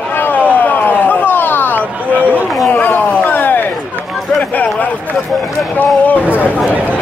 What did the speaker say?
Come on, Blue. Play. Triple. That was triple written all over it.